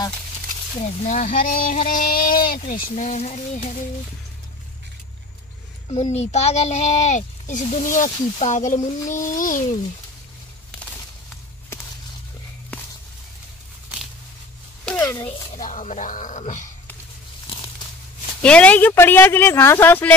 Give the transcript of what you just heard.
कृष्णा हरे हरे, कृष्णा हरे हरे। मुन्नी पागल है, इस दुनिया की पागल मुन्नी। अरे राम राम। ये नहीं कि पड़िया के लिए घास वास ले।